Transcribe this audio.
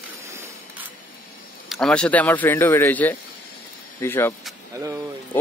আমার সাথে আমার ফ্রেন্ডও বেরোয়েছে, ঋষভ। হ্যালো।